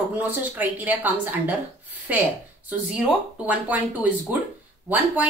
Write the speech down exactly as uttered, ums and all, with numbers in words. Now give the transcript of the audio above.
Prognosis criteria comes under fair. So zero to one point two is good, one point